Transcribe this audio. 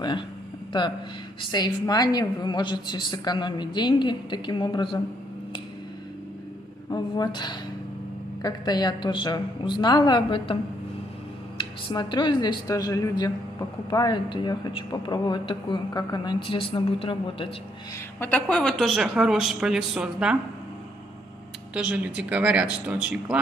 Это save money, вы можете сэкономить деньги таким образом. Вот. Как-то я тоже узнала об этом. Смотрю, здесь тоже люди покупают, и я хочу попробовать такую, как она, интересно, будет работать. Вот такой вот тоже хороший пылесос, да? Тоже люди говорят, что очень классно.